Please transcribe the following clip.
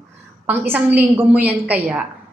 Pang isang linggo mo yan kaya.